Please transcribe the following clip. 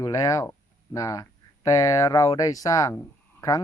อยู่แล้วนะแต่เราได้สร้างครั้ง